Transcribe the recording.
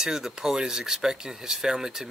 The poet is expecting his family to